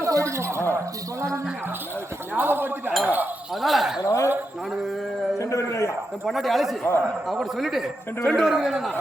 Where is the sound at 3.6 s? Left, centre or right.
Centre.